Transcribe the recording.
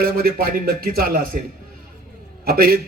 डोळ्यामध्ये पाणी नक्कीच आलं असेल. आता हे.